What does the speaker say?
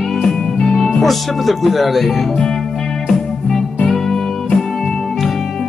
Por siempre te cuidaré.